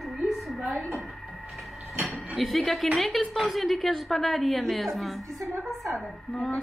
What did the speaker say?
Isso vai... E fica que nem aqueles pãozinhos de queijo de padaria mesmo. Fiz semana passada. Nossa.